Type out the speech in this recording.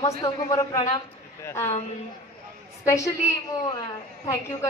ସମସ୍ତଙ୍କୁ ମୋର ପ୍ରଣାମ। ସ୍ପେଶାଲି ମୁଁ thank you.